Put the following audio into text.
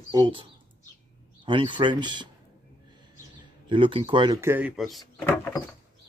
Old honey frames. They're looking quite okay, but